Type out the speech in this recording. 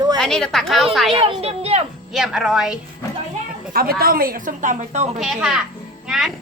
อันนี้จะตักข้าวใส่ เยี่ยมเยี่ยมเยี่ยม เยี่ยมอร่อย เอาไปต้มอีกส้มตำไปต้ม โอเคค่ะ งั้น